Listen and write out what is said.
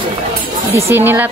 Di sinilah.